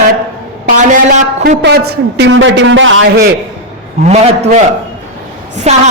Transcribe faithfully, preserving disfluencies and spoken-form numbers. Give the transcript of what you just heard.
पाण्याला खूपच टिंबटिंब आहे. महत्व. सहा.